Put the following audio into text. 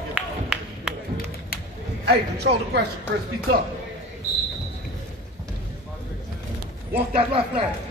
Hey, control the pressure, Chris. Be tough. Walk that left leg.